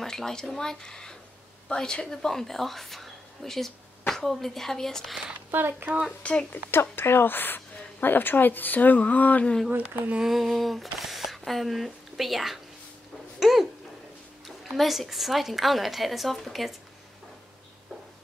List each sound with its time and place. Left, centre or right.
0.0 s a woman's voice: centre
5.5 s speech: right
6.2 s speech: left
6.7 s a woman's voice: left
9.7 s speech: right
10.2 s speech: centre
14.8 s a woman's voice: centre